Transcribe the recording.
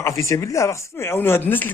في سبيل الله راه خصهم يعاونوا هاد الناس.